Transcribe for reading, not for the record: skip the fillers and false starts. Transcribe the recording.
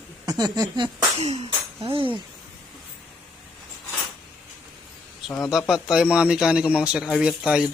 Ay. So, dapat tayo mga mekaniko, mga sir, aware tayo.